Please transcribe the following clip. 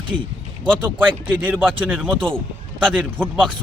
কি গত কয়েকটি নির্বাচনের মতো তাদের ভোট বাক্স।